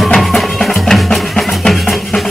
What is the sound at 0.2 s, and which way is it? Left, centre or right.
Music, centre.